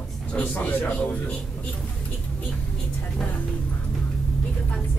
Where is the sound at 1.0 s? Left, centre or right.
Left.